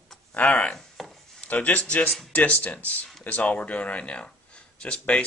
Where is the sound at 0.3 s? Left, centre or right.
Left.